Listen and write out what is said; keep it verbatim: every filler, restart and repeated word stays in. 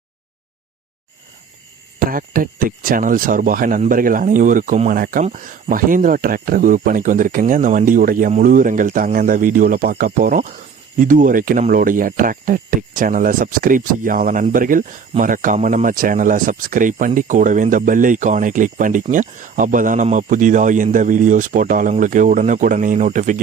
Tractor tech channel சார்பாக நண்பர்கள் அனைவருக்கும் வணக்கம். மகேந்திரா டிராக்டர் விற்பனைக்கு வந்திருக்குங்க. அந்த வண்டியுடைய முழு விவரங்கள் தாங்க இந்த வீடியோவில் பார்க்க போகிறோம். இதுவரைக்கும் நம்மளுடைய டிராக்டர் டெக் சேனலை சப்ஸ்கிரைப் செய்யாத நண்பர்கள் மறக்காமல் நம்ம சேனலை சப்ஸ்கிரைப் பண்ணி கூடவே இந்த பெல் ஐக்கானை கிளிக் பண்ணிக்கங்க. அப்போ தான் நம்ம புதிதாக எந்த வீடியோஸ் போட்டாலும் உங்களுக்கு உடனுக்குடனே நோட்டிஃபிகேஷன்.